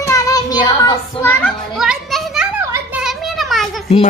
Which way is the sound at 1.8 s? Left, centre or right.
Centre.